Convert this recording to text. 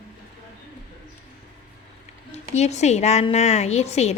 24 ด้านหน้า 24